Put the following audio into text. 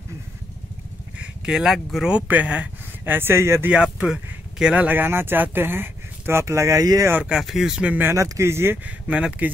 केला ग्रो पे है। ऐसे यदि आप केला लगाना चाहते हैं तो आप लगाइए और काफ़ी उसमें मेहनत कीजिए।